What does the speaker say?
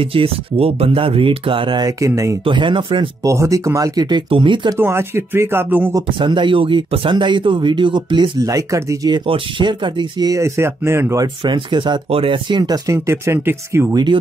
वो बंदा रीड कर रहा है कि नहीं। तो है ना फ्रेंड्स, बहुत ही कमाल की ट्रिक। तो उम्मीद करता हूँ आज की ट्रिक आप लोगों को पसंद आई होगी। पसंद आई तो वीडियो को प्लीज लाइक कर दीजिए और शेयर कर दीजिए इसे अपने एंड्रॉइड फ्रेंड्स के साथ। और ऐसी interesting tips and tricks की वीडियो।